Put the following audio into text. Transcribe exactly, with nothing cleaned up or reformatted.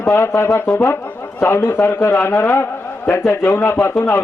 बाळासाहेबांसोबत सावलीसारखं राहणारा, त्यांच्या जेवणापासून.